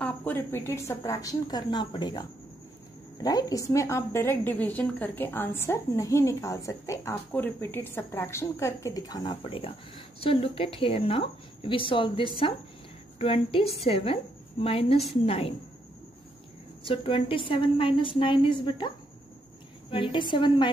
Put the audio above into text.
आपको repeated subtraction करना पड़ेगा, राइट। इसमें आप डायरेक्ट डिवीजन करके आंसर नहीं निकाल सकते, आपको रिपीटेड सब्ट्रैक्शन करके दिखाना पड़ेगा। So look at here now, we solve this sum 27 minus 9. So 27 minus 9 is बेटा 27।